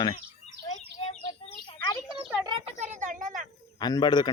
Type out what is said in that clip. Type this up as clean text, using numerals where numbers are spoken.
ಅದಕ್ಕೆ ದೊಡ್ಡ ಕರೆ ದೊಡ್ಡನ. ಅನ್ಬಾರ್ದು.